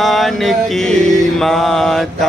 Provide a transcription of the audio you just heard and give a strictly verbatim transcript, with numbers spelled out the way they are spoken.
Janaki Mata.